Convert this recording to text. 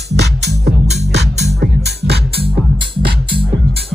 So we can bring attention to their product.